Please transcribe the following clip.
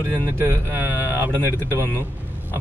ചെന്നിട്ട് അവിടെ നിന്ന് എടുത്തിട്ട് വന്നു.